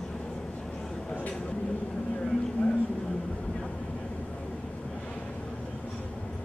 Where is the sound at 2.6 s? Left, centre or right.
Left.